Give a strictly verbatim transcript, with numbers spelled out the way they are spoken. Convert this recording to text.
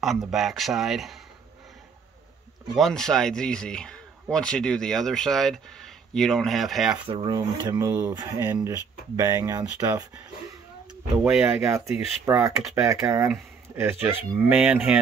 On the back side. One side's easy. Once you do the other side, you don't have half the room to move and just bang on stuff. The way I got these sprockets back on is just manhandling.